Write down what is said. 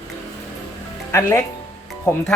อันเล็กผมท